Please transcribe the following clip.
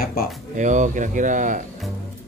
Apa? Ayo kira-kira.